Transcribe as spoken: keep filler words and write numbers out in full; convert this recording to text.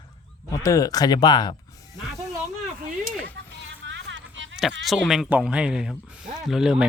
มอเตอร์คายาบ้าครับ จัดโซ่แมงป่องให้เลยครับ roller แมง